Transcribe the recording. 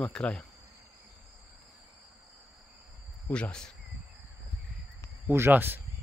Kraja. Užas. Užas.